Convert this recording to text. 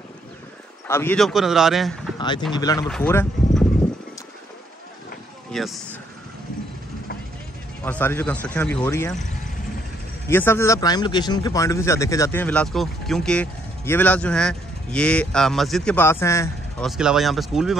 अब ये जो आपको नज़र आ रहे हैं, I think ये विला नंबर 4 है। यस, और सारी जो कंस्ट्रक्शन अभी हो रही है, ये सबसे ज़्यादा प्राइम लोकेशन के point of view से देखे जाते हैं विलास को, क्योंकि ये विलास जो हैं ये मस्जिद के पास हैं और उसके अलावा यहाँ पे स्कूल भी।